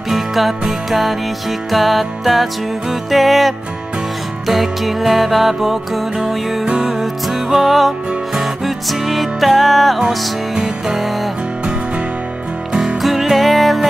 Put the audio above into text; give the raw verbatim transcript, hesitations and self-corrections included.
ピカピカに光った銃で、できれば僕の憂鬱を打ち倒してくれ。